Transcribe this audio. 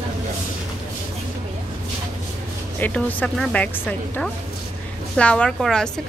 এটা হচ্ছে আপনার ব্যাক সাইডটা, ফ্লাওয়ার করা আছে।